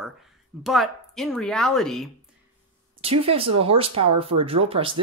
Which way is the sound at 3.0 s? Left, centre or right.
Centre.